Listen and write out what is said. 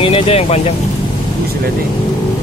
Ini aja yang panjang. Ini.